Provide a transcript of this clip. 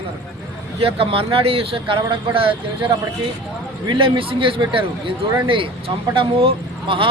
ఈ యొక్క మర్నాడు విషయం కలవడం కూడా తెలిసేటప్పటికి వీళ్ళే మిస్సింగ్ చేసి పెట్టారు. ఇది చూడండి, చంపటము మహా.